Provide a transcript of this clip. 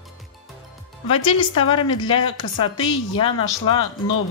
В отделе с товарами для красоты я нашла новый